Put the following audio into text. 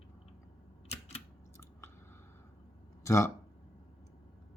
자.